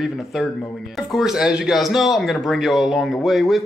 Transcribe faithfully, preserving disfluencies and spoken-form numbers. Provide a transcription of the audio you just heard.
Even a third mowing in. Of course, as you guys know, I'm gonna bring you all along the way with